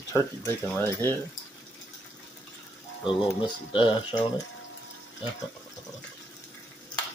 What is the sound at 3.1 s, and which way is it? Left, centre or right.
Speech, left.